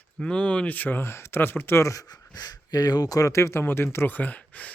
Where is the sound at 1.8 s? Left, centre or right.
Left.